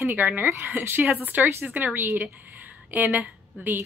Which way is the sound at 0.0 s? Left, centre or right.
Right.